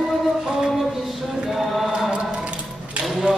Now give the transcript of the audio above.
قد قامت الصلاة.